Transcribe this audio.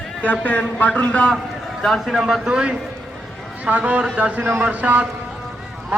Captain বাটুলদা jersey number 2, Sagar jersey number 7।